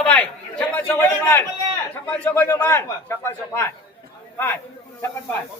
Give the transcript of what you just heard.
ભાઈ, 5600 કોઈનું માલ, 5600 કોઈનું માલ, 5600 5 5 56 5.